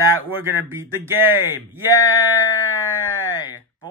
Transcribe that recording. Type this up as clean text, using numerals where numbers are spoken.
That we're gonna beat the game. Yay!